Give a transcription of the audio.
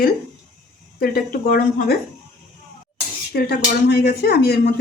তেলটা একটু গরম হবে। তেলটা গরম হয়ে গেছে, আমি এর মধ্যে।